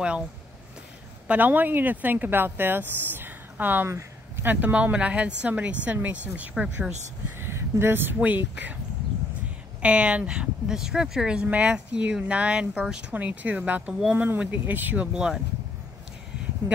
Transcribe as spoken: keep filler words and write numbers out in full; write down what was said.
Well. But I want you to think about this. Um, at the moment, I had somebody send me some scriptures this week. And the scripture is Matthew nine, verse twenty-two, about the woman with the issue of blood.